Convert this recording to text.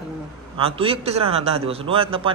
हा, तू एकटीच राहणार 10 दिवस, डोळ्यातनं पाणी.